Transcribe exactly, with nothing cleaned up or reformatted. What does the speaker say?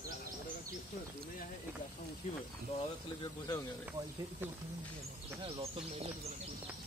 আগতে কি হয়, যোনে আহে এই গাছখন উঠিবই, ল'ৰা ছোৱালীৰ ভিতৰত বহি থাকোঁগে আমি। ৰ'দ চ'দ মাৰিলে।